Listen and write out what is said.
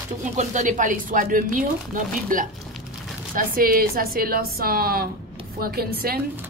Tout moun konn tande pale istwa de mir nan Bib la. Sa se lansan frankincense.